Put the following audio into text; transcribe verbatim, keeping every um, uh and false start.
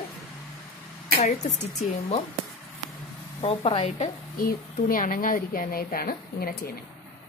കഴുത്ത് സ്റ്റിച്ച് ചെയ്യുമ്പോൾ പ്രോപ്പറായിട്ട് ഈ തുണി അനങ്ങാതിരിക്കാനായിട്ടാണ് ഇങ്ങനെ ചെയ്യുന്നത്.